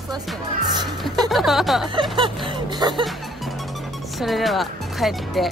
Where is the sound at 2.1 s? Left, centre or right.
Centre.